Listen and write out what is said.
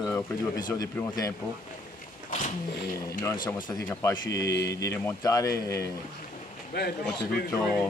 Quei due episodi del primo tempo, noi siamo stati capaci di rimontare, oltretutto.